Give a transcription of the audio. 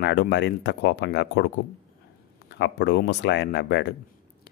అన్నాడు మరింత కోపంగా కొడుకు. అప్పుడు ముసలాయన నవ్వాడు.